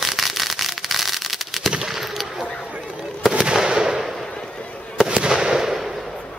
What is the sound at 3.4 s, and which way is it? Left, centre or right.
Fireworks, right.